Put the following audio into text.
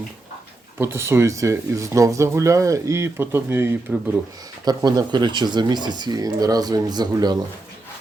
Потусується і знов загуляє, і потім я її приберу. Так вона, коротше, за місяць і ні разу і не загуляла.